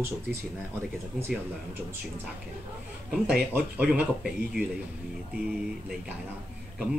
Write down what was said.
之前咧，我哋其實公司有兩種選擇嘅。咁第一，我用一個比喻，你容易啲理解啦。咁。